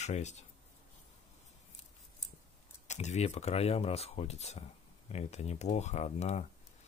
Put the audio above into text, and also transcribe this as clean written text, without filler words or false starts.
6. Две по краям расходятся. Это неплохо. Одна.